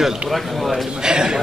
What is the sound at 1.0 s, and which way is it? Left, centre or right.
Speech, right.